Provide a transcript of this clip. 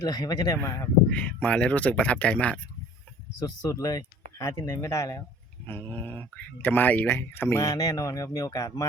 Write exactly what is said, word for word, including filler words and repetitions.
เลยว่าจะได้มาครับ มาแล้วรู้สึกประทับใจมาก สุดๆเลย หาที่ไหนไม่ได้แล้ว อืมจะมาอีกไหมถ้ามี มาแน่นอนครับมีโอกาสมา